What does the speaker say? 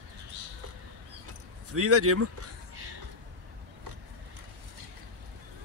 Free the gym.